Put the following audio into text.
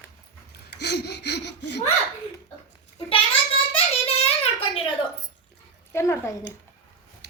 Time ಆಯ್ತು ಅಂತ ನೀನೇ ನೋಡ್ಕೊಂಡಿರೋದು. ಏನು ನೋಡ್ತಾ ಇದ್ದೀನಿ?